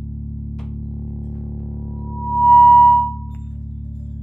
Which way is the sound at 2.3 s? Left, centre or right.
Left.